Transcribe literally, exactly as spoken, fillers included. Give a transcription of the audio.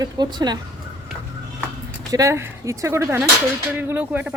করছে না, সেটা ইচ্ছা করে তা না, শরীর টরীরগুলো খুব একটা।